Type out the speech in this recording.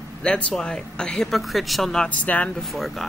That's why a hypocrite shall not stand before God.